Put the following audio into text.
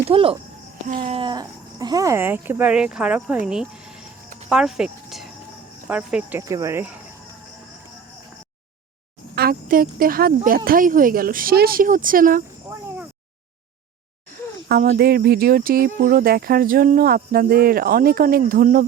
হলো? হ্যাঁ হ্যাঁ, একেবারে খারাপ হয়নি, পারফেক্ট পারফেক্ট একেবারে। আঁকতে আঁকতে হাত ব্যথাই হয়ে গেল, শেষই হচ্ছে না। আমাদের ভিডিওটি পুরো দেখার জন্য আপনাদের অনেক অনেক ধন্যবাদ।